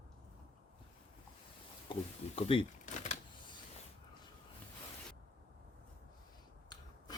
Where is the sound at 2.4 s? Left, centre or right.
Left.